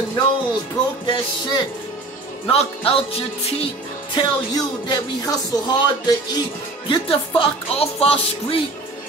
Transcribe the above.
Nose, broke that shit. Knock out your teeth. Tell you that we hustle hard to eat. Get the fuck off our street.